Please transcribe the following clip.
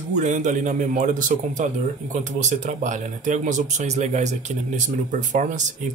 Segurando ali na memória do seu computador enquanto você trabalha, né? Tem algumas opções legais aqui nesse menu Performance.